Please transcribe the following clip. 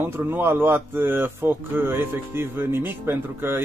Înăuntru nu a luat foc efectiv nimic, pentru că